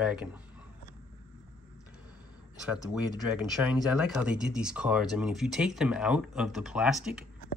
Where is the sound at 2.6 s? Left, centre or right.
Centre.